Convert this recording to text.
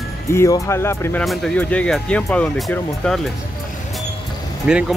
Y ojalá primeramente Dios llegue a tiempo a donde quiero mostrarles. Miren cómo